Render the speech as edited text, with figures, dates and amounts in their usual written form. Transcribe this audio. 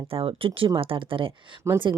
ಅಂತ ಚುಚ್ಚಿ ಮಾತಾಡ್ತಾರೆ. ಮನಸ್ಸಿಗೆ.